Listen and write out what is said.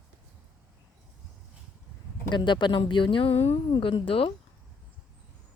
Ganda pa ng view niya, oh. Ganda.